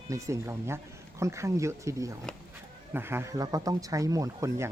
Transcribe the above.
ในสิ่งเหล่านี้ค่อนข้างเยอะทีเดียว นะคะแล้วก็ต้องใช้มวลคนอย่าง